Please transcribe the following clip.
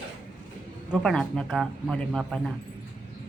ರೂಪಣಾತ್ಮಕ ಮೌಲ್ಯಮಾಪನ.